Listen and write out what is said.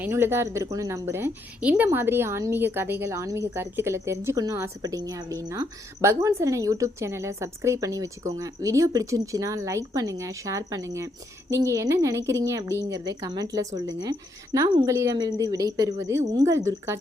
பயனுள்ளதாக இருந்திருக்கும்னு நம்புகிறேன். இந்த மாதிரி ஆன்மீக கதைகள், ஆன்மீக கருத்துக்களை தெரிஞ்சுக்கணும்னு ஆசைப்பட்டீங்க அப்படின்னா பகவான் சரண யூடியூப் சேனலை சப்ஸ்கிரைப் பண்ணி வச்சுக்கோங்க. வீடியோ பிடிச்சிருந்துச்சின்னா லைக் பண்ணுங்கள், ஷேர் பண்ணுங்கள். நீங்கள் என்ன நினைக்கிறீங்க அப்படிங்கிறத கமெண்ட்டில் சொல்லுங்கள். நான் உங்களிடமிருந்து விடைபெறுவது உங்கள் துர்கா.